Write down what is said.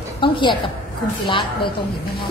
ต้องเคลียร์กับคุณศิระโดยตรงอีกไหมคะ?